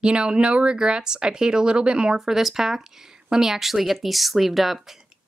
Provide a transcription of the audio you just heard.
You know, no regrets. I paid a little bit more for this pack. Let me actually get these sleeved up.